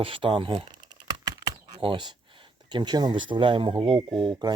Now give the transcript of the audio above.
Штангу. Ось. Таким чином виставляємо головку у крайній.